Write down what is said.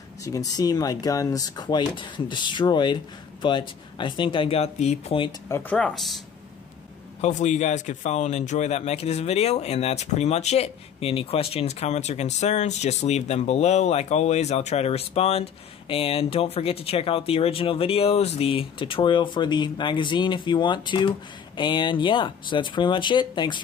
So you can see my gun's quite destroyed, but I think I got the point across. Hopefully you guys could follow and enjoy that mechanism video, and that's pretty much it. If you have any questions, comments, or concerns, just leave them below. Like always, I'll try to respond. And don't forget to check out the original videos, the tutorial for the magazine if you want to. And yeah, so that's pretty much it. Thanks.